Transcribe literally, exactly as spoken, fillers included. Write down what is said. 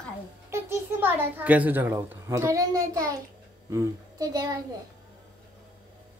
तो किससे मारा था? कैसे झगड़ा होता? हाँ तो झगड़ा नहीं चाहे हम्म। तो देवा से।